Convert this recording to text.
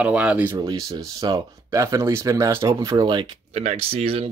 A lot of these releases. So definitely Spin Master, hoping for like the next season.